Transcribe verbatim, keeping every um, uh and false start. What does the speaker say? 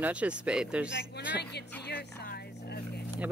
Not just spade. There's He's like, when I get to your size, okay.